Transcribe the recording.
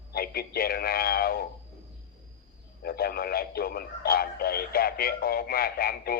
ให้พิจารณาเอา แต่ถ้ามาหลายตัวมันผ่านไป ถ้าที่ออกมาสามตั